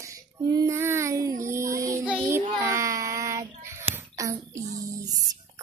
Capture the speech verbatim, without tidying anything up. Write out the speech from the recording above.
Nalilipad ang isip.